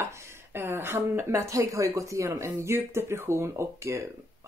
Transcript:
Matt Haig har ju gått igenom en djup depression och